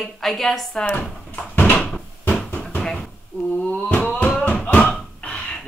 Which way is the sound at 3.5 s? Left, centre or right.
Left.